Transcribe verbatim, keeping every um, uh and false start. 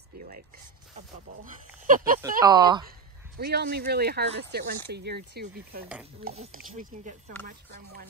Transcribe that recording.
Be like a bubble. Oh. We only really harvest it once a year too, because we just we can get so much from one.